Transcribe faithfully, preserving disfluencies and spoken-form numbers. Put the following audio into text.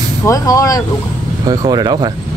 Phơi khô rồi. Phơi khô rồi đốt hả?